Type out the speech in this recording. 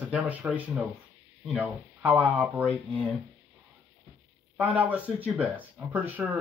A demonstration of, you know, how I operate and find out what suits you best. I'm pretty sure